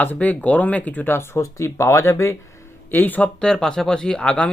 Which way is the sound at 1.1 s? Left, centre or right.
Left.